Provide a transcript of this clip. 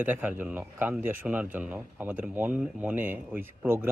দেখার জন্য, কান দিয়ে শোনার জন্য আমাদের মনে ওই প্রোগ্রাম।